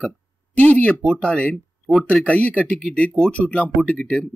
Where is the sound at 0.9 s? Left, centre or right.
Left.